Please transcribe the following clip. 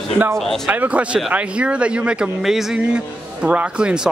Now, I have a question. Yeah. I hear that you make amazing broccoli and